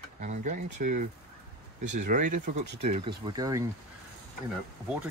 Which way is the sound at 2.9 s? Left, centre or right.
Centre.